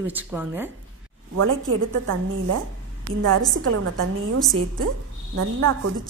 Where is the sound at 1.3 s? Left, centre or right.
Right.